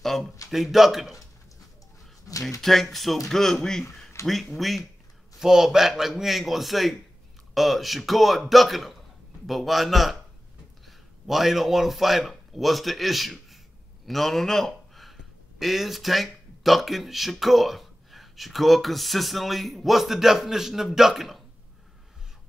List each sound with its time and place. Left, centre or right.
0.0 s a sound: centre
0.5 s speech: centre
2.6 s speech: centre
4.2 s speech: left
4.6 s speech: centre
5.4 s a man's voice: centre